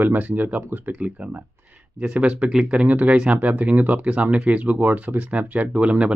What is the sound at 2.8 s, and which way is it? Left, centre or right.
Speech, right.